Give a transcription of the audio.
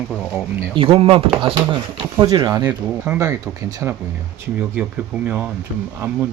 거 없네요. 이것만 봐서는 퍼지를 안 해도 상당히 더 괜찮아 보이네요. 지금 여기 옆에 보면 좀 앞문.